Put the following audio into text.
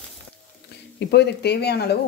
இப்போ இதுக்கு தேவையான அளவு